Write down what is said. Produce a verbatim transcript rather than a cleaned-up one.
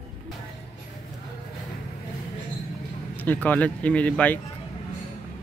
ये कॉलेज, ये मेरी बाइक।